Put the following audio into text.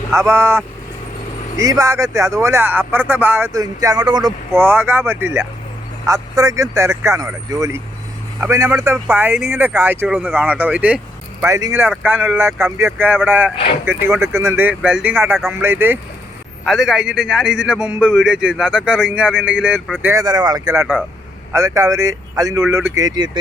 അപ്പോൾ ഈ ഭാഗത്ത് അതുപോലെ അപ്പുറത്തെ ഭാഗത്ത് എനിക്ക് അങ്ങോട്ടും ഇങ്ങോട്ടും പോകാൻ പറ്റില്ല, അത്രയ്ക്കും തിരക്കാണ് ഇവിടെ ജോലി. അപ്പോൾ നമ്മളുടെ പൈലിങ്ങിന്റെ കാഴ്ചകളൊന്ന് കാണാം കേട്ടോ. ഇത് പൈലിങ്ങിൽ ഇറക്കാനുള്ള കമ്പിയൊക്കെ ഇവിടെ കെട്ടിക്കൊണ്ടിരിക്കുന്നുണ്ട്. വെൽഡിങ് ആട്ടോ കംപ്ലീറ്റ്. അത് കഴിഞ്ഞിട്ട് ഞാൻ ഇതിന്റെ മുമ്പ് വീഡിയോ ചെയ്തിരുന്നു. അതൊക്കെ റിങ് അറിയണമെങ്കിൽ പ്രത്യേക തരം വളയ്ക്കലാട്ടോ. അതൊക്കെ അവർ അതിന്റെ ഉള്ളിലോട്ട് കയറ്റിയിട്ട്.